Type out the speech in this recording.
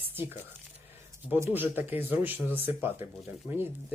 Стіках. Бо дуже таки зручно засипати буде. Мені.